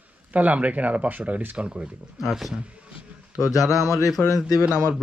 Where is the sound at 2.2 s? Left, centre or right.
Centre.